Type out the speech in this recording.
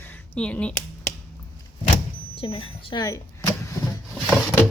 นี่อันนี้ ใช่ไหมใช่